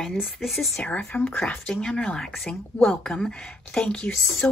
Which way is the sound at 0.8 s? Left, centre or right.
Left.